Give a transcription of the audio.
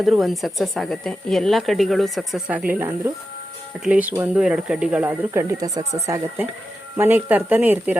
ಆದರೂ ಒಂದು ಸಕ್ಸಸ್ ಆಗುತ್ತೆ. ಎಲ್ಲ ಕಡ್ಡಿಗಳು ಸಕ್ಸಸ್ ಆಗಲಿಲ್ಲ ಅಂದರೂ ಅಟ್ಲೀಸ್ಟ್ ಒಂದು ಎರಡು ಕಡ್ಡಿಗಳಾದರೂ ಖಂಡಿತ ಸಕ್ಸಸ್ ಆಗುತ್ತೆ. ಮನೆಗೆ ತರ್ತಾನೆ ಇರ್ತೀರ.